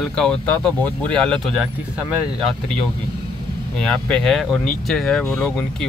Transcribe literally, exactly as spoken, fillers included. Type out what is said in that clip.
का होता तो बहुत बुरी हालत हो जाती इस समय यात्रियों की। यहाँ पे है और नीचे है वो लोग उनकी।